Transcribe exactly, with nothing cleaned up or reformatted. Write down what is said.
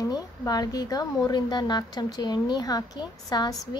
ಬಾಳ್ಗಿಗೆ ಮೂರಿಂದ ನಾಲ್ಕು ಚಮಚ ಎಣ್ಣೆ ಹಾಕಿ ಸಾಸ್ವೆ.